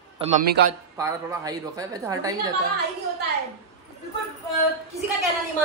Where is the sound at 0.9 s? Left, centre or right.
Centre.